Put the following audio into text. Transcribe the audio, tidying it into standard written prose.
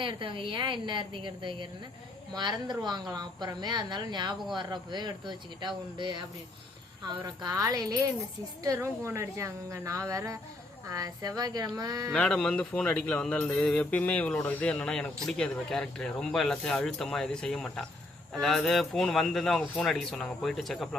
எடுத்தவங்க ஏன் இந்நேரத்துக்கு எடுத்து வைக்கிறேன்னு மறந்துடுவாங்களாம் அப்புறமே. அதனால ஞாபகம் வர்றப்பவே எடுத்து வச்சுக்கிட்டா உண்டு அப்படின்னு. அப்புறம் காலையிலேயே எங்கள் சிஸ்டரும் ஃபோன் அடிச்சாங்கங்க. நான் வேற செவ்வாய்க்கிழமை மேடம் வந்து ஃபோன் அடிக்கல வந்தாலும் எப்பயுமே இவளோட இது என்னன்னா எனக்கு பிடிக்காது இவ கேரக்டர். ரொம்ப எல்லாத்தையும் அழுத்தமாக எதுவும் செய்ய மாட்டாள். அதாவது ஃபோன் வந்து தான் அவங்க ஃபோன் அடிக்க சொன்னாங்க, போயிட்டு செக்கப்லாம்.